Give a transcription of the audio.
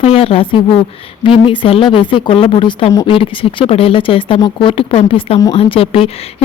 FIR రాసివ్వు, వీడిని సెల్లో వేసి కొల్లబొడుస్తాము, వీడికి శిక్ష పడేలా చేస్తాము, కోర్టుకు పంపిస్తాము అని చెప్పి.